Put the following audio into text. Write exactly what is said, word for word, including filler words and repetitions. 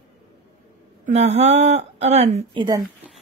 نهارا. إذا.